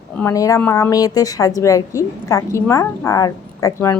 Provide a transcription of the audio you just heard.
মানে এরা মা মেয়েতে সাজবে আর কি, কাকিমা আর কাকিমার।